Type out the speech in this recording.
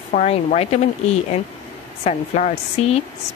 Find vitamin E in sunflower seeds.